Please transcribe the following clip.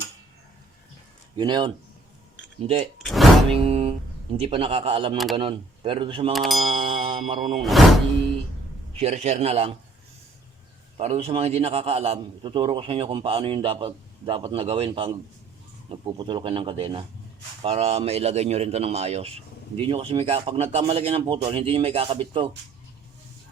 Yun na yun. Hindi. Maraming hindi pa nakakaalam ng ganon. Pero doon sa mga marunong na, share-share na lang. Para doon sa mga hindi nakakaalam, ituturo ko sa inyo kung paano yung dapat na gawin pag nagpuputol kayo ng kadena. Para mailagay nyo rin to ng maayos. Hindi nyo kasi pag nagkamali kayo ng putol, hindi nyo may kakabit to.